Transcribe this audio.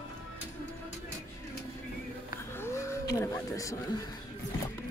What about this one?